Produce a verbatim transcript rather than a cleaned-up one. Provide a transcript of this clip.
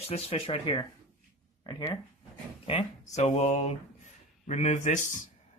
This fish right here. Right here. Okay, so we'll remove this.